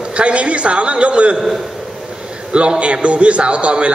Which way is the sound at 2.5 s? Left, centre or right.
Right.